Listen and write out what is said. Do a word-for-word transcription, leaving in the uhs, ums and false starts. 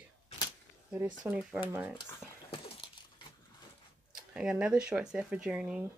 But it's twenty-four months. I got another short set for Journey.